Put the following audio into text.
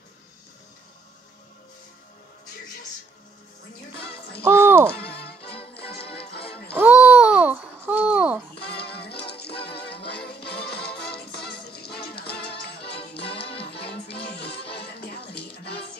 Oh! Oh! Oh!